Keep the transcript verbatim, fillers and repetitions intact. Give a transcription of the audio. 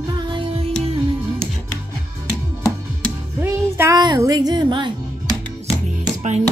Freestyle is my spine.